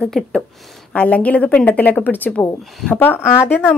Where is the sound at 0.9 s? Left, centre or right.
Left.